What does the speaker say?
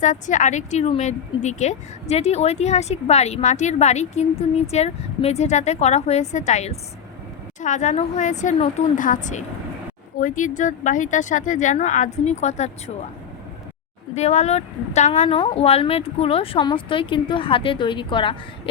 যাচ্ছে আরেকটি রুমের দিকে, যেটি ঐতিহাসিক বাড়ি, মাটির বাড়ি, কিন্তু নিচের মেঝেটাতে করা হয়েছে টাইলস, সাজানো হয়েছে নতুন ধাঁচে। ঐতিহ্যবাহিতার সাথে যেন আধুনিকতার ছোঁয়া। দেওয়ালও টাঙানো ওয়ালমেটগুলো সমস্তই কিন্তু হাতে তৈরি করা।